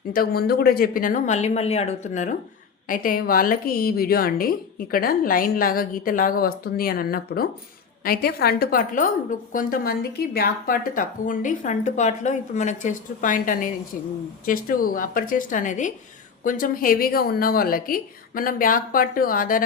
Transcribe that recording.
ఇంతకు ముందు కూడా చెప్పినాను, మళ్ళీ మళ్ళీ అడుగుతున్నారు. అయితే వాళ్ళకి ఈ వీడియో అండి. ఇక్కడ లైన్ లాగా గీతలాగా వస్తుంది అని అన్నప్పుడు, అయితే ఫ్రంట్ పార్ట్లో ఇప్పుడు కొంతమందికి బ్యాక్ పార్ట్ తక్కువ ఉండి ఫ్రంట్ పార్ట్లో ఇప్పుడు మనకు చెస్ట్ పాయింట్ అనేది, chest upper chest అనేది కొంచెం హెవీగా ఉన్న వాళ్ళకి మనం బ్యాక్ పార్ట్ ఆధారంగా.